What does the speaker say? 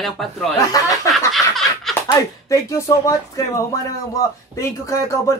Ng patrol. Ay, thank you so much kay mahuman na mga. Thank you kay Kabar.